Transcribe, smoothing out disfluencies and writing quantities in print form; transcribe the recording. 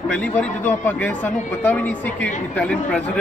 پہلی واری جدوں آپاں گئے، سانوں پتہ وی نہیں سی کہ اٹالین پریزیڈنٹ۔